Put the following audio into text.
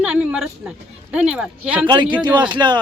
आम्ही मरत नाही. धन्यवाद. हे आमचं सकाळी किती नियोजन आहे. वाजल्या?